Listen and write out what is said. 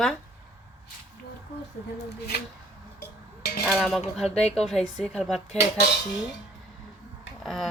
আর আমাকে খাল ডাইকা উঠাইছে, খাল ভাত খেয়ে খাচ্ছি।